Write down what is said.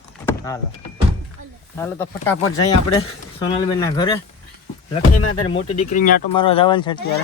હાલો હાલો, તો ફટાફટ જઈએ આપણે સોનલબેનના ઘરે. લખીમાં તારી મોટી દીકરીને આટો મારવા જવાનું છે અત્યારે.